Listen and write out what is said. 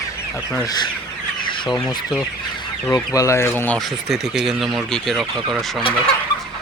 আপনার সমস্ত রোগবালাই এবং অস্বস্তি থেকে কিন্তু মুরগিকে রক্ষা করা সম্ভব।